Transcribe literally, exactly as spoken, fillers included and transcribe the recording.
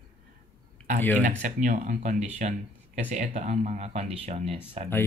At Yun. inaccept nyo ang condition kasi ito ang mga kondisyones, sabi.